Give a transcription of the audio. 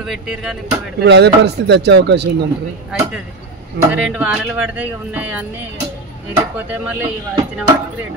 పెట్టారు కానీ ఇప్పుడు అదే పరిస్థితి వచ్చే అవకాశం ఉందంటారు. అవుతుంది. రెండు వానలు పడితే ఇక ఉన్నాయి అన్నీ వెళ్ళిపోతే మళ్ళీ వచ్చిన వాటికి.